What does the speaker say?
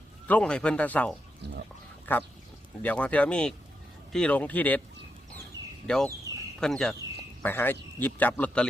ลงให้เพิ่นแตะเช้า ครับ เดี๋ยวมาเทื่อมีที่ลงที่เด็ด เดี๋ยวเพิ่นจะไปหาหยิบจับลอตเตอรี่